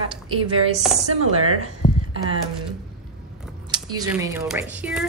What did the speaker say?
Got a very similar user manual right here.